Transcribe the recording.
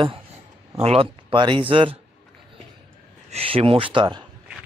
Am luat parizer și muștar.